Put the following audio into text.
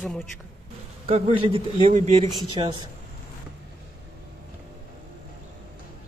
Замочек. Как выглядит левый берег сейчас?